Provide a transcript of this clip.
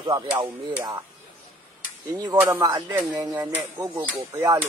စွာဘုရားကိုမေးတာ။ ရှင်ကြီးဂေါတမ အသက်ငယ်ငယ်နဲ့ ကိုယ့်ကိုယ်ကို ဘုရားလို